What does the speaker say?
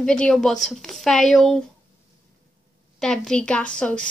Video was a fail. Debbie Gasso.